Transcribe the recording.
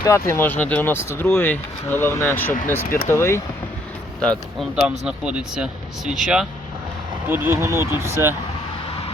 П'ятий, можна 92-й, головне, щоб не спіртовий. Так, вон там знаходиться свіча. По двигуну тут все.